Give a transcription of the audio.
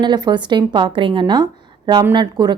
சேனலை first time பார்க்குறீங்கன்னா ராம்நாட் கூரை.